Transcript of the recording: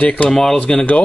Particular model is going to go.